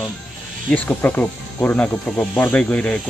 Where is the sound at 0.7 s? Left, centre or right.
Centre.